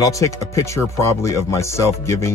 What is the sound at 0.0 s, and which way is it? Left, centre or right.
Speech, centre.